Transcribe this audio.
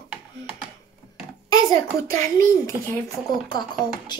Ezek után mindig én fogok kakaót.